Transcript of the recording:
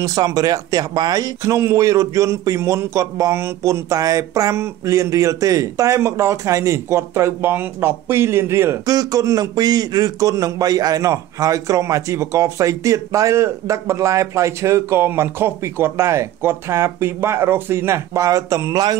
សម្ភារៈផ្ទះបាយក្នុងមួយរថយន្តពីមុនគាត់បង់ពន្ធតែ5លានរៀលទេតែមកដល់ថ្ងៃនេះគាត់ត្រូវបង់12លានរៀលគឺគុណនឹង2ឬគុណនឹង3ឯណោះហើយក្រុមអាជីវករផ្សេងទៀតដែលដឹកបន្លែផ្លែឈើក៏មិនខុសពីគាត់ដែរគាត់ថាពិបាករកស៊ីណាស់បើតម្លើង។